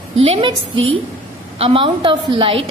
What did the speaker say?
Limits the amount of light.